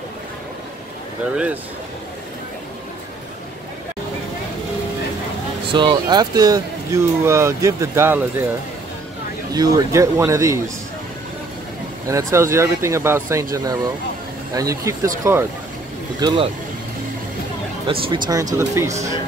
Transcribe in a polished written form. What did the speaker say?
There it is. So after you give the dollar there, you get one of these. And it tells you everything about St. Gennaro. And you keep this card for good luck. Let's return to the feast.